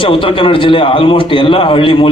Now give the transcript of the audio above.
ಉತ್ತರ ಕನ್ನಡ ಜಿಲ್ಲೆ ಆಲ್ಮೋಸ್ಟ್ ಎಲ್ಲ ಹಳ್ಳಿ ಮೂಲೆ.